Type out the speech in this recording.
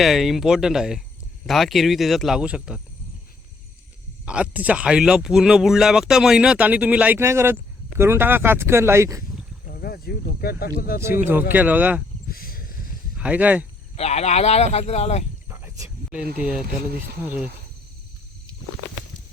Important आहे. 10 किरवी त्याच्यात लागू शकतात. आज तिच्या हायला पूर्ण बुडलाय बघता मेहनत आणि तुम्ही लाईक नाही करत. करून टाका काचकन लाईक. बघा, जीव धोक्यात टाकून जातो. जीव धोक्यात बघा. हाय काय? आला आला आला, काहीतरी आलाय. ते त्याला दिसणार.